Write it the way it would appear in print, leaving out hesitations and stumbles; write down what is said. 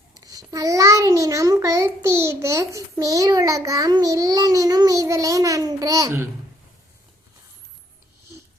நல்லாரெனினும் கொல்தீது மேலுலகம் இல்லெனினும் ஈதலே நன்று.